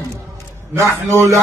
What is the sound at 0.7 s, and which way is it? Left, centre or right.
Speech, right.